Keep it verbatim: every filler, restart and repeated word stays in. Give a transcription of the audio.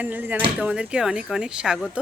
চ্যানেলে জানাই তোমাদেরকে অনেক অনেক স্বাগত।